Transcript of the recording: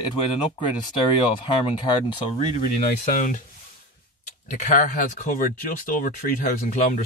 It with an upgraded stereo of Harman Kardon, so really, really nice sound. The car has covered just over 3,000 kilometers.